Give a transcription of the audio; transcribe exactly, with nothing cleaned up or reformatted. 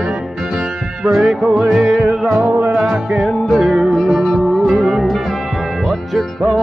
Break away is all that I can do. What you're calling.